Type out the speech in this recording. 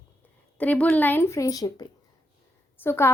999 free shipping. So.